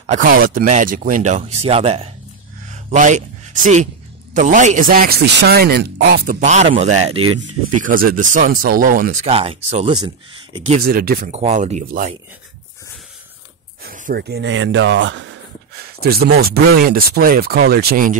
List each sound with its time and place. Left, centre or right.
0.0 s speech: right
6.4 s speech: right
7.2 s speech: right
7.7 s speech: right; by 10.8 s centre
10.8 s speech: right
13.8 s speech: right
16.0 s speech: right